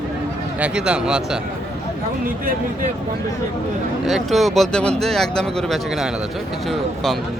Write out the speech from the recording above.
একই দাম। ও আচ্ছা, একটু বলতে বলতে এক দামে গরু বেচা কেনা হয় না দর্শক, কিছু কম।